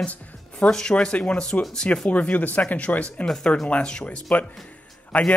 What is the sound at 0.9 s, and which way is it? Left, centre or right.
Speech, left.